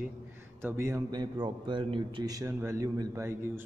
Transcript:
तभी हमें proper nutrition value मिल पाएगी। उस।